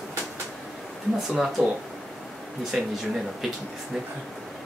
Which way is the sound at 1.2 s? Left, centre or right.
Centre.